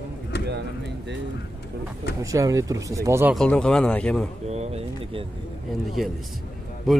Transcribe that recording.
3,5 ming deb turibsiz. 3,5 deb turibsiz. Bozor qildim, qilmadim aka buni. Yo'q, endi keldik. Endi keldingiz.